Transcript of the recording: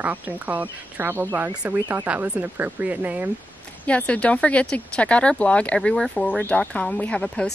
Often called travel bugs, so we thought that was an appropriate name. Yeah, so don't forget to check out our blog, everywhereforward.com. We have a post